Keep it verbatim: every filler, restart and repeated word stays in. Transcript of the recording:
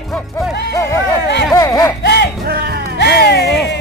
Hey, hey, hey, hey.